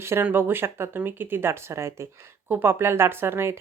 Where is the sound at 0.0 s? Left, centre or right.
Right.